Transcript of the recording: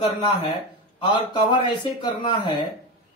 करना है और कवर ऐसे करना है।